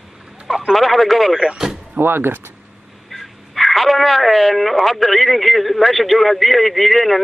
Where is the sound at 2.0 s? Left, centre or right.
Right.